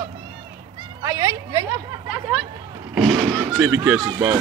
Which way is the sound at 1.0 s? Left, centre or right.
Centre.